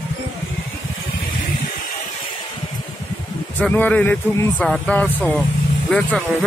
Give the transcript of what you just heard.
January ni 3 zan dar 10 leh chanve.